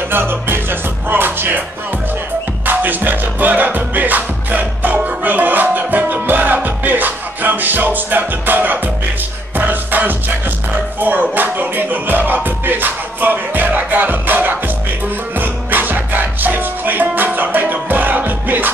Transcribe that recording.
Another bitch that's a pro champ. They snatch a plug out the bitch. Cut dope gorilla up to pick the mud out the bitch. Come show, snap the thug out the bitch. Purse first, check a skirt for her work, don't need no love out the bitch. Fuck that, I got a lug out the spit. Look, bitch, I got chips, clean rips, I make a mud out the bitch.